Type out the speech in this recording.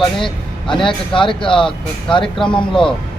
అని అనేక కార్యక్రమంలో.